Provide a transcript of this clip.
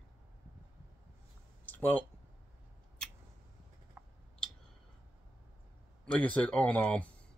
Well, like I said, all in all,